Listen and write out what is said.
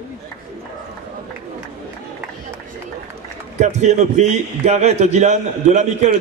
Quatrième prix, Gareth Dylan de l'Amicale.